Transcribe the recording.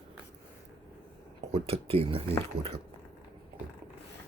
โค้ดชัดเจนนะนี่โค้ดครับ โค้ด